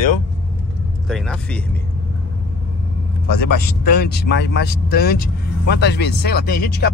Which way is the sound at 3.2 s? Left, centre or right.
Left.